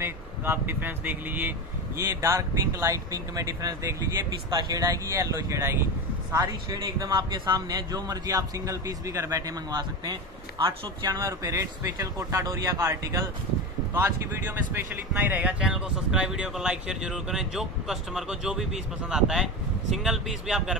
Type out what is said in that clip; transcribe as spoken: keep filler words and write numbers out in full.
आप डिफरेंस देख लीजिए, ये dark pink light pink में डिफरेंस देख लीजिए। पिस्ता शेड आएगी, ये येलो शेड आएगी। सारी शेड एकदम आपके सामने है, जो मर्जी आप सिंगल पीस भी घर बैठे मंगवा सकते हैं। आठ सौ पचानवे रुपये रेट, स्पेशल कोटा डोरिया का आर्टिकल। तो आज की वीडियो में स्पेशल इतना ही रहेगा। चैनल को सब्सक्राइब, वीडियो को लाइक शेयर जरूर करें। जो कस्टमर को जो भी पीस पसंद आता है, सिंगल पीस भी आप घर।